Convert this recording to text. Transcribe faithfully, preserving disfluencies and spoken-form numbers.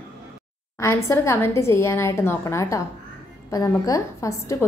Answer comment ചെയ്യാനായിട്ട് നോക്കണം കേട്ടോ. അപ്പോൾ നമുക്ക് ഫസ്റ്റ്.